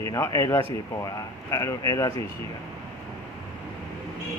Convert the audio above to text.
နော် address တွေပေါ်တာအဲ့လို address တွေရှိတာ။